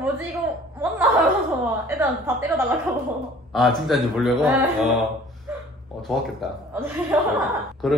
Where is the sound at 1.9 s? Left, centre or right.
Centre.